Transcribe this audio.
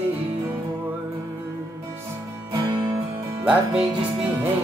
Yours. Life may just be hanging.